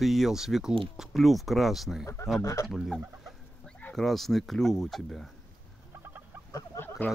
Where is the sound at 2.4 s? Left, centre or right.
Left.